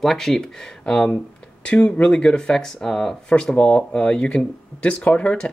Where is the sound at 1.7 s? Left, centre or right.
Left.